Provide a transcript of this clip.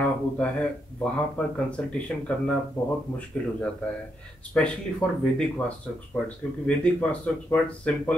होता है वहाँ पर कंसल्टेशन करना बहुत मुश्किल हो जाता है, स्पेशली फॉर वैदिक वास्तु एक्सपर्ट्स, क्योंकि वैदिक वास्तु एक्सपर्ट्स सिंपल।